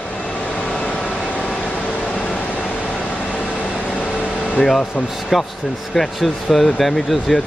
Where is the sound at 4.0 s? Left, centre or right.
Left.